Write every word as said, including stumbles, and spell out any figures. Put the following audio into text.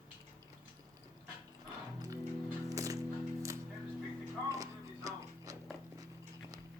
Can speak to Carlton if he's home.